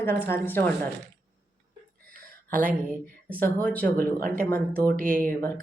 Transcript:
విధాలు సాధించిన వాళ్ళు ఉన్నారు. అలాగే సహోద్యోగులు అంటే మన తోటి.